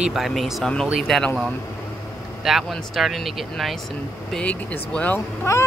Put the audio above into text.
By me, so I'm gonna leave that alone. That one's starting to get nice and big as well.